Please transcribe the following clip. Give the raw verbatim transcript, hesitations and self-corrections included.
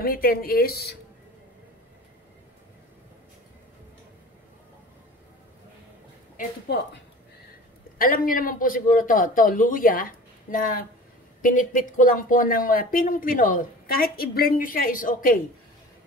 Gamitin is eto po. Alam niyo naman po siguro to, to luya na pinitpit ko lang po ng uh, pinong-pino. Kahit i-blend niyo siya is okay.